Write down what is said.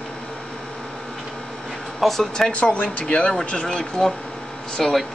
Also, the tanks all link together, which is really cool. So, like,